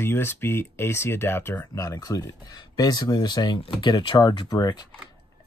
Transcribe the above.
The USB AC adapter not included. Basically, they're saying get a charge brick.